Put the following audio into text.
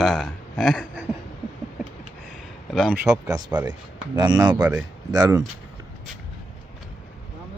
হ্যাঁ, রাম সব কাজ পারে, রান্নাও পারে, দারুণ।